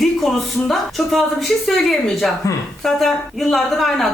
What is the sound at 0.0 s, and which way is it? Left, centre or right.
Speech, centre.